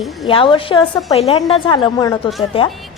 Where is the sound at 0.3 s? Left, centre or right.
Left.